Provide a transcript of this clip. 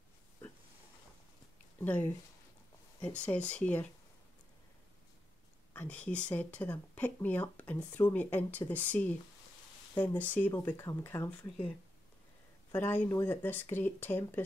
Now, it says here, and he said to them, "Pick me up and throw me into the sea. Then the sea will become calm for you. For I know that this great tempest